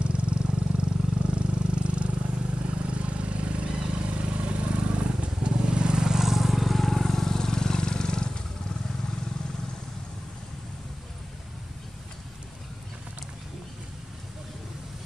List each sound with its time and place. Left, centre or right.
0.0 s vehicle: right; by 8.3 s centre